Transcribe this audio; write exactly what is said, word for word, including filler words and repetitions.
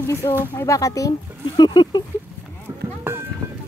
Bis oh, ay bakatin.